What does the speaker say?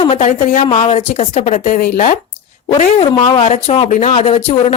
நம்ம தனித்தனியாக மாவு அரைச்சி கஷ்டப்பட தேவையில்லை. ஒரே ஒரு மாவு அரைச்சோம் அப்படின்னா அதை வச்சு ஒரு